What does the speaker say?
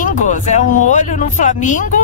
É um olho no flamingo.